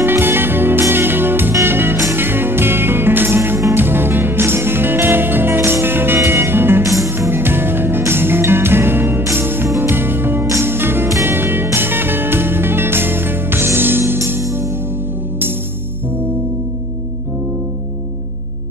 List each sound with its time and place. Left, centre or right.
0.0 s music: right